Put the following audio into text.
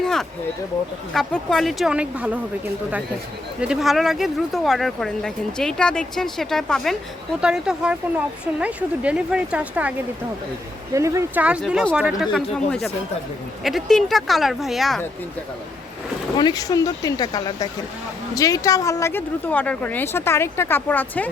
হাত। হ্যাঁ, এটার বড়টা কাপড় কোয়ালিটি অনেক ভালো হবে কিন্তু। দেখেন, যদি ভালো লাগে দ্রুত অর্ডার করেন। দেখেন, যেইটা দেখছেন সেটাই পাবেন, প্রতারিত হওয়ার কোনো অপশন নাই। শুধু ডেলিভারি চার্জটা আগে দিতে হবে। ডেলিভারি চার্জ দিলে অর্ডারটা কনফার্ম হয়ে যাবে। সেম থাকবে কিন্তু। এটা তিনটা কালার ভাইয়া? হ্যাঁ, তিনটা কালার। অনেক সুন্দর তিনটা কালার। দেখেন, যেইটা ভালো লাগে দ্রুত অর্ডার করেন। এর সাথে আরেকটা কাপড় আছে।